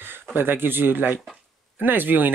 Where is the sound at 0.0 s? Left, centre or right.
Right.